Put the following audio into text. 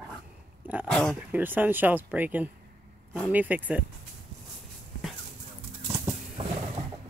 Uh-oh, your sun shelf's breaking. Let me fix it.